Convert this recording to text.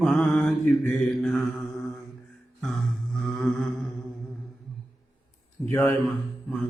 বাঁচবে না। জয় মা, মা।